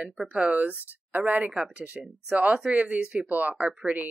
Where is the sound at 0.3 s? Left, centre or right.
Right.